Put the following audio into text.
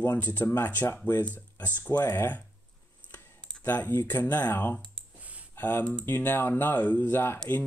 Wanted to match up with a square, that you can now, you now know that in